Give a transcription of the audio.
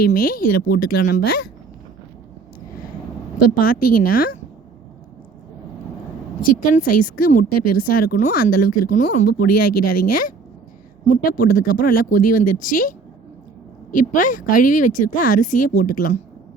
இதில் போட்டுக்கலாம் நம்ம. இப்போ பார்த்தீங்கன்னா சிக்கன் சைஸ்க்கு முட்டை பெருசாக இருக்கணும், அந்தளவுக்கு இருக்கணும். ரொம்ப பொடியாக்கிடாதீங்க. முட்டை போட்டதுக்கப்புறம் நல்லா கொதி வந்துடுச்சு. இப்போ கழுவி வச்சுருக்க அரிசியை போட்டுக்கலாம்.